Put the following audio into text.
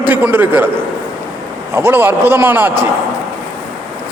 கொண்டிருக்கிறது. அவ்வளவு அற்புதமான ஆட்சி.